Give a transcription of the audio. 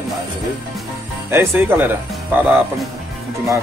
Demais, beleza? É isso aí, galera. Para continuar.